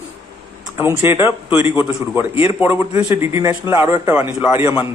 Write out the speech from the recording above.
এবং সে এটা তৈরি করতে শুরু করে। এর পরবর্তীতে সে ডিডি ন্যাশনালে আরও একটা বানিয়েছিল, আরিয়ামান।